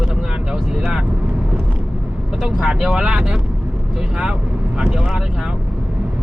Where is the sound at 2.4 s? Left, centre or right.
Centre.